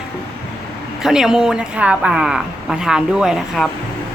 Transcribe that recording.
ข้าวเหนียวมูนนะครับมาทานด้วยนะครับ